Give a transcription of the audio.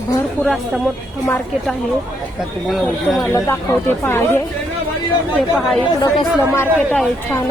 भरपूर असतं, मोठं मार्केट आहे. तर तुम्हाला दाखवते, पहा हे. हे पहा, इकडं कसलं मार्केट आहे छान.